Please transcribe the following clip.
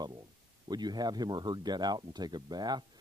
Would you have him or her get out and take a bath?